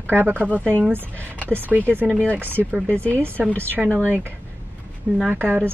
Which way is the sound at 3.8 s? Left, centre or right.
Centre.